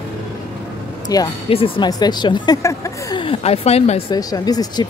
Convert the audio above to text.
Yeah, this is my section. I find my section. This is cheap.